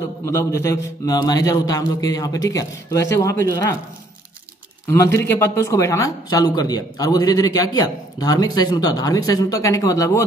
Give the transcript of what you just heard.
मतलब जैसे मैनेजर होता है हम लोग के यहाँ पे, ठीक है, तो वैसे वहां पे जो है ना मंत्री के पद पर उसको बैठाना चालू कर दिया। और वो धीरे धीरे क्या किया, धार्मिक सहिष्णुता, धार्मिक सहिष्णुता कहने का मतलब वो।